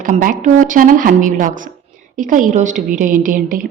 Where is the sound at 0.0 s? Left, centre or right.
Right.